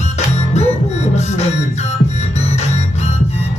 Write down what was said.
Woohoo, let's move like this.